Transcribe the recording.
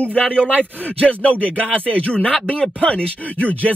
Out of your life, just know that God says you're not being punished, you're just